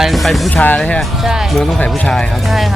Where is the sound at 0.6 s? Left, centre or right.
Left.